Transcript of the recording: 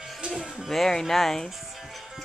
Very nice.